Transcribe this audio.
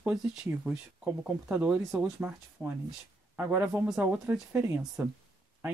Dispositivos, como computadores ou smartphones. Agora vamos a outra diferença. A